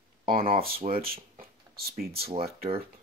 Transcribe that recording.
On-off switch, speed selector.